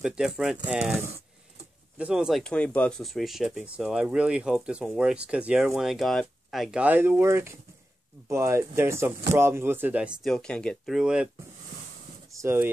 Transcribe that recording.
Bit different, and this one was like 20 bucks with free shipping. So I really hope this one works, because the other one I got it to work, but there's some problems with it. I still can't get through it. So.